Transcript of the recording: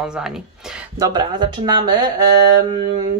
Dobra, zaczynamy.